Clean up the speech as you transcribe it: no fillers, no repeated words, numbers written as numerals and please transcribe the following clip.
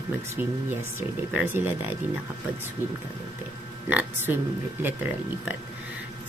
Mag-swim yesterday. Pero sila daddy nakapag-swim kagabi. Not swim literally, but